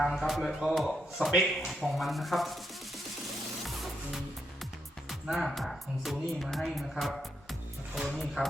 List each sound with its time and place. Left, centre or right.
0.0 s speech: centre
3.7 s music: centre
5.0 s speech: centre
8.4 s speech: right